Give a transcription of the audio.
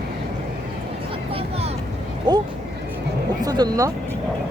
어? 없어졌나?